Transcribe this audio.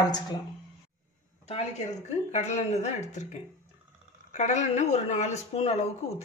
தாளிச்சுக்கலாம். தாளிக்கிறதுக்கு கடலெண்ணெய் தான் எடுத்திருக்கேன். கடலெண்ணெய் ஒரு 4 ஸ்பூன் அளவுக்கு ஊற்றி.